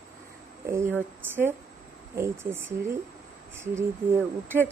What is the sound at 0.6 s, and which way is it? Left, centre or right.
A woman's voice, centre.